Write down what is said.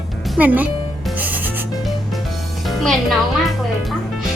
เหมือนไหม เหมือนน้องมากเลยป่ะ